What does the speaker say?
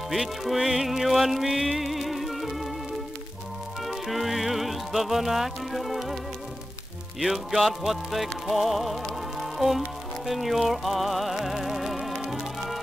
Between you and me, to use the vernacular, you've got what they call oomph in your eye.